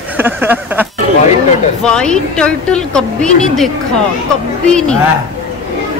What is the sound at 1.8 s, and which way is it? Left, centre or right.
A woman's voice, centre.